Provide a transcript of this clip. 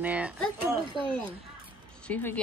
That. See if we can.